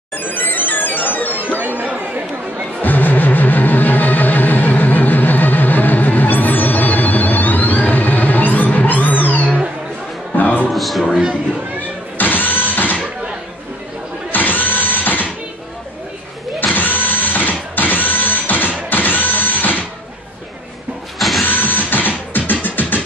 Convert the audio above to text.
Now the story begins.